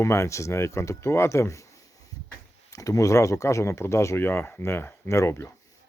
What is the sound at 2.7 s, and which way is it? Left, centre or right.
Speech, left.